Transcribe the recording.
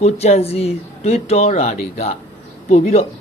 ကိုကြံစည်တွေးတောတာတွေကပိုပြီးတော့။